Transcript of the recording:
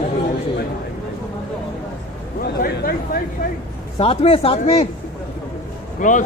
साथ में, साथ में।